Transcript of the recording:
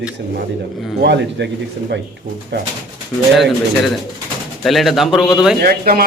দেখছেন মাদিটা কোয়ালিটিটা কি দেখছেন ভাই, ঠোঁটটা। ছেড়ে দেন ভাই, ছেড়ে দেন। তাহলে এটা দাম পড়বে কত ভাই? একদম।